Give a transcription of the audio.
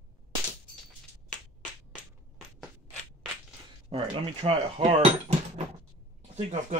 All right, let me try a hard. I think I've got